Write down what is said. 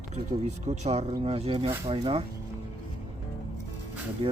Kretowisko, czarna ziemia, fajna.